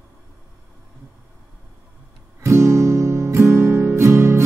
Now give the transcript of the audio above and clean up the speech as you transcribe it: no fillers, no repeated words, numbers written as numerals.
(no speech)